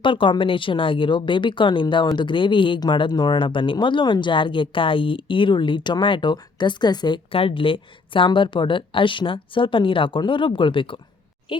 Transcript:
Super combination ಆಗಿರೋ ಬೇಬಿಕಾರ್ನಿಂದ ಒಂದು gravy ಹೇಗೆ ಮಾಡೋದು ನೋಡೋಣ ಬನ್ನಿ. ಮೊದಲು ಒಂದು ಜಾರ್ಗೆ ಕಾಯಿ, ಈರುಳ್ಳಿ, ಟೊಮ್ಯಾಟೊ, ಗಸಗಸೆ, ಕಡಲೆ, ಸಾಂಬಾರು ಪೌಡರ್, ಅರಿಶಿನ, ಸ್ವಲ್ಪ ನೀರು ಹಾಕ್ಕೊಂಡು ರುಬ್ಕೊಳ್ಬೇಕು. ಈಗ.